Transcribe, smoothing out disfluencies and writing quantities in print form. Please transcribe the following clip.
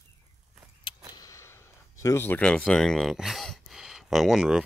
See, this is the kind of thing that I wonder if